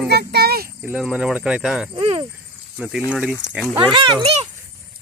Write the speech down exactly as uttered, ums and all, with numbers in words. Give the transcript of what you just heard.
ಇಲ್ಲೊಂದು ಮನೆ ಮಾಡ್ಕೊಳೈತಾ? ಮತ್ತೆ ಇಲ್ಲಿ ನೋಡಿ, ಹೆಂಗ್ ಜೋಡಿಸ್ತಾವ.